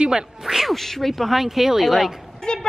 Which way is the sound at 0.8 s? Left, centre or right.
Centre.